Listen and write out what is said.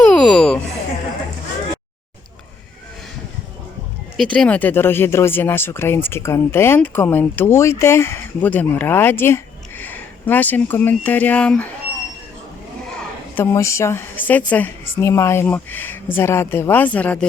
Підтримуйте, дорогі друзі, наш український контент, коментуйте, будемо раді вашим коментарям, тому що все це знімаємо заради вас, заради.